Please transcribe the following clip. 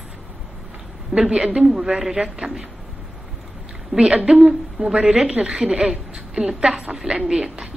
دول بيقدموا مبررات كمان، بيقدموا مبررات للخناقات اللي بتحصل في الأندية التانية.